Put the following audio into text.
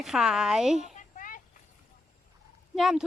ขาย ยาม